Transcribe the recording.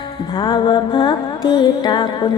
भावभक्ती टाकून.